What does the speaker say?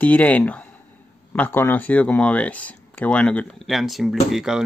Tireno, más conocido como ABS. Qué bueno que le han simplificado.